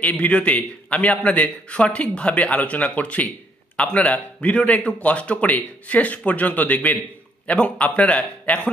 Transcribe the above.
এই ভিডিওতে আমি আপনাদের সঠিকভাবে আলোচনা করছি। আপনারা ভিডিওটা একটু কষ্ট করে শেষ পর্যন্ত দেখবেন এবং আপনারা এখন।